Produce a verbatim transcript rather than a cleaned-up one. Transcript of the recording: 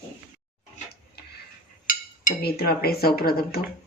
તો મિત્રો, આપણે સૌપ્રથમ તો